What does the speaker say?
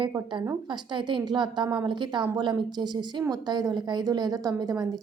కొట్టాను. ఫస్ట్ అయితే ఇంట్లో అత్తామామలకి తాంబూలం ఇచ్చేసేసి ముత్తైదువులకి 5 లేదా 9 మందికి.